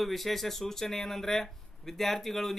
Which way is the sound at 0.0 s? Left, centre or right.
Centre.